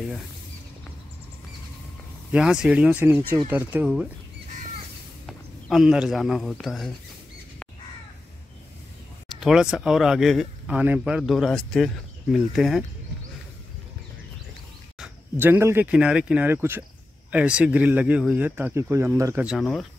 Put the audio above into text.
यहाँ सीढ़ियों से नीचे उतरते हुए अंदर जाना होता है। थोड़ा सा और आगे आने पर दो रास्ते मिलते हैं। जंगल के किनारे किनारे कुछ ऐसी ग्रिल लगी हुई है ताकि कोई अंदर का जानवर।